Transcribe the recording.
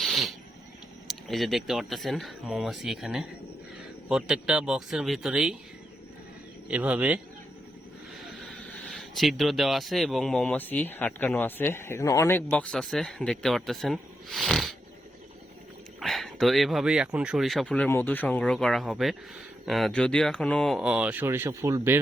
এই যে দেখতে পারতেছেন মৌমাছি এখানে প্রত্যেকটা বক্সের ভিতরেই এভাবে ছিদ্র দেওয়া আছে এবং মৌমাছি আটকানো আছে। এখানে অনেক বক্স আছে দেখতে পারতেছেন। তো এভাবেই এখন সরিষা ফুলের মধু সংগ্রহ করা হবে। যদিও এখনো সরিষা ফুল বের।